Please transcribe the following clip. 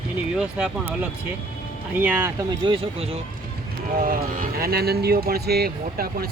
એની વ્યવસ્થા પણ અલગ છે. અહીંયા તમે જોઈ શકો છો, નાના નંદીઓ પણ છે, મોટા પણ.